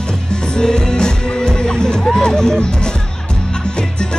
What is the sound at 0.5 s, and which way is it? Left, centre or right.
Music, centre.